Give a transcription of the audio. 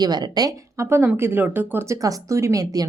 വരട്ടെ. അപ്പോൾ നമുക്കിതിലോട്ട് കുറച്ച് കസ്തൂരി മേത്തി.